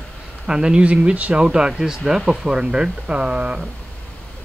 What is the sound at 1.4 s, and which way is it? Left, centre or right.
Speech, centre.